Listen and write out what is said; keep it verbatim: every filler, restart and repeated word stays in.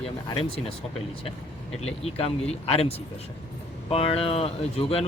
અમે આરએમસીને સોંપેલી છે, એટલે એ કામગીરી આરએમસી કરશે. પણ જોગાનું.